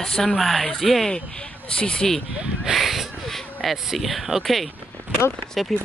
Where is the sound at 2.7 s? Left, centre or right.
Centre.